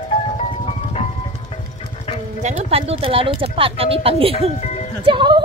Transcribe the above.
Jangan pandu terlalu cepat, kami panggil. Jauh.